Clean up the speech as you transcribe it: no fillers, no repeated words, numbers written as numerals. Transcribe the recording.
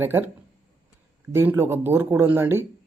Acre. దీంట్లో ఒక bore కూడా ఉందండి.